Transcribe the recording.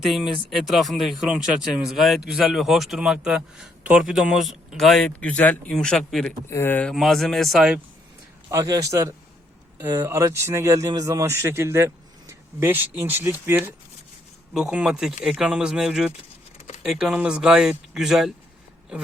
Eteğimiz, etrafındaki krom çerçevemiz gayet güzel ve hoş durmakta. Torpidomuz gayet güzel, yumuşak bir malzemeye sahip. Arkadaşlar, araç içine geldiğimiz zaman şu şekilde 5 inçlik bir dokunmatik ekranımız mevcut. Ekranımız gayet güzel.